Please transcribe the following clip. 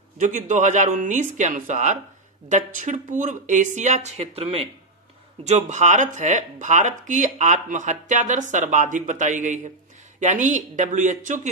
जो कि 2019 के अनुसार दक्षिण पूर्व एशिया क्षेत्र में जो भारत है, भारत की आत्महत्या दर सर्वाधिक बताई गई है। यानी WHO की।